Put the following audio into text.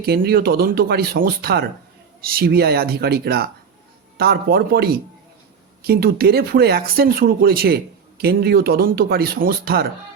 কেন্দ্রীয় তদন্তকারী সংস্থার সিবিআই আধিকারিকরা। তার পরপরই কিন্তু তেড়ে ফুড়ে অ্যাকশন শুরু করেছে কেন্দ্রীয় তদন্তকারী সংস্থার।